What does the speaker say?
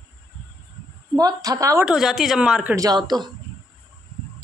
बहुत थकावट हो जाती है जब मार्केट जाओ तो।